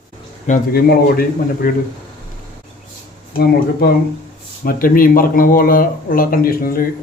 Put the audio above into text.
ഇതിനകത്തേക്ക് മുളക് പൊടി, മഞ്ഞപ്പൊടി ഇട്ട് നമ്മൾക്കിപ്പം മറ്റേ മീൻ വറക്കണ പോലെ ഉള്ള കണ്ടീഷനിൽ.